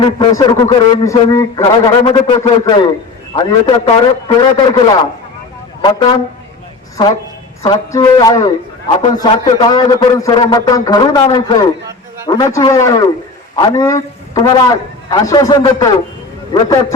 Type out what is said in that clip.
Pressure cooker हे निशाणी घराघरामध्ये पोहोचवायचं आहे आणि येत्या 13 तारखेला मतदान 7ची वेळ आहे. आपण 7 ते 10 वाजेपर्यंत सर्व मतदान घरून आणायचं आहे. उन्हाची वेळ आहे आणि तुम्हाला आश्वासन देतो, येत्या.